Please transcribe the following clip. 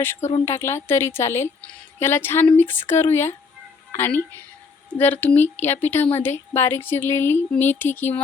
Crush करून टाकला तरी चालेल. याला छान मिक्स करूया आणि जर तुम्ही या पिठामध्ये बारीक चिरलेली मेथी किंवा